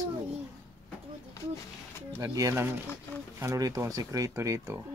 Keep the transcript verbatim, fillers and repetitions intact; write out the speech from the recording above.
So, lagyan ng ano dito, ang sekreto dito.